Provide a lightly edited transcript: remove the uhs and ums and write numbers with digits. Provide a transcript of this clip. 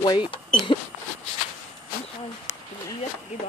Wait. I'm fine. You have to get.